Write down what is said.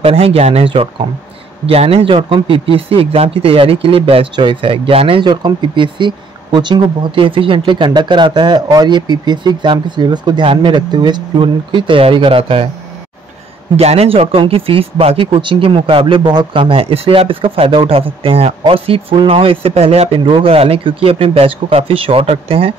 पर है gyanesh.com। Gyanesh.com PPSC exam की तैयारी के लिए बेस्ट चॉइस है। gyanesh.com PPSC coaching को बहुत ही एफिशिएंटली कंडक्ट कराता है और ये PPSC exam के सिलेबस को ध्यान में रखते हुए स्टूडेंट की तैयारी कराता है। gyanesh.com की फ़ीस बाकी कोचिंग के मुकाबले बहुत कम है, इसलिए आप इसका फ़ायदा उठा सकते हैं। और सीट फुल ना हो इससे पहले आप इनरोल करा लें, क्योंकि अपने बैच को काफ़ी शॉर्ट रखते हैं।